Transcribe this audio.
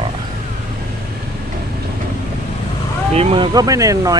ฝีมือก็ไม่แน่น้อย